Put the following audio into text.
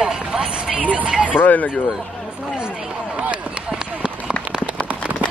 Правильно говоришь.